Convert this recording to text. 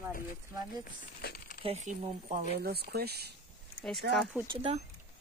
ერთმანეთს ფეხი მომყვა ველოს ქვეშ. ეს გაფუჭდა.